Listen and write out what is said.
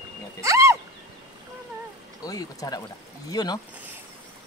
Ingat. Uy, kutsara mo na. Yun, no?